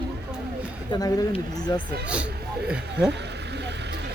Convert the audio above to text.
এটা না গেলে কিন্তু ভিজে যাচ্ছে। হ্যাঁ।